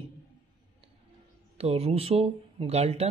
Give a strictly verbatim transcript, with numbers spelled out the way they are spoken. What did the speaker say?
तो Rousseau, Galton.